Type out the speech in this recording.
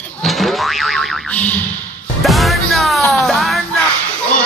Darna! Darna!